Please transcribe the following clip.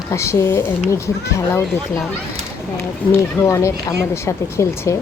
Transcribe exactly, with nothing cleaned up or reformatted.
আকাশে মেঘের খেলাও দেখলাম, মেঘও অনেক আমাদের সাথে খেলছে।